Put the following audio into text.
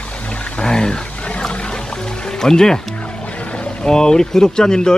아유, 언제 우리 구독자님들.